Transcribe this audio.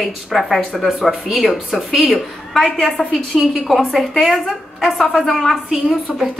Para a festa da sua filha ou do seu filho, vai ter essa fitinha aqui com certeza. É só fazer um lacinho super